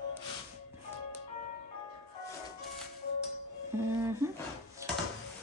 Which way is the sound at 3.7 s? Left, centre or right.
Centre.